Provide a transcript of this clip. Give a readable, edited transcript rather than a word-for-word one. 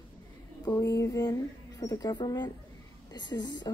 Believe in for the government. This is a